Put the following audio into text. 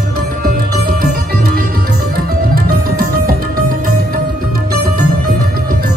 (no speech)